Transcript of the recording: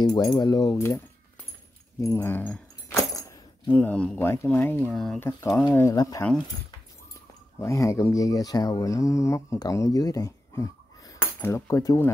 Như quải ba lô vậy đó, nhưng mà nó là quải cái máy cắt cỏ lắp thẳng, quải hai cọng dây ra sau rồi nó móc một cọng ở dưới đây. Lúc có chú nào.